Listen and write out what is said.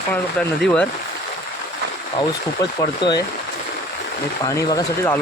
आपण आपल्या नदीवर पाऊस खूपच पडतोय आणि पाणी बघायसाठी आलो.